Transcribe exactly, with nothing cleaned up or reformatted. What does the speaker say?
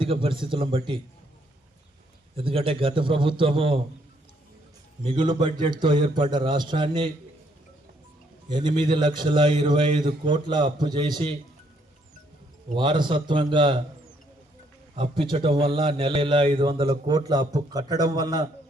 ఆర్థిక పరిస్థితులను బట్టి, ఎందుకంటే గత ప్రభుత్వము మిగులు బడ్జెట్తో ఏర్పడ్డ రాష్ట్రాన్ని ఎనిమిది లక్షల ఇరవై ఐదు కోట్ల అప్పు చేసి వారసత్వంగా అప్పించటం వల్ల, నెల ఐదు వందల కోట్ల అప్పు కట్టడం వల్ల.